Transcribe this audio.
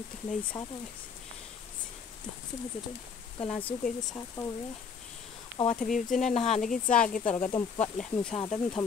ꯂꯩ ꯁꯥꯠ ꯍꯧꯔꯦ꯫ ꯁꯤ ꯐꯖꯗ꯭ꯔꯥ? ꯀꯂꯥꯟꯆꯨꯈꯩꯁꯦ ꯁꯥꯠ ꯍꯧꯔꯦ꯫ ꯑꯋꯥꯊꯕꯤꯁꯤꯅ ꯅꯍꯥꯟꯗꯒꯤ ꯆꯥꯒꯦ ꯇꯧꯔꯒ ꯑꯗꯨꯝ ꯄꯠꯂꯦ, ꯅꯨꯡꯁꯥꯗ ꯑꯗꯨꯝ ꯊꯝ꯫